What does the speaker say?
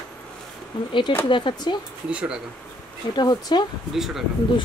আমি এটা একটু দেখাচ্ছি। 200 টাকা। এটা হচ্ছে 200 টাকা।